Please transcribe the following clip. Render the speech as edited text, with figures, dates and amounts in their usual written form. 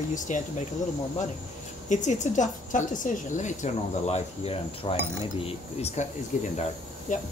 You stand to make a little more money. It's a tough, tough decision. Let me turn on the light here and try, and maybe it's getting dark. Yep.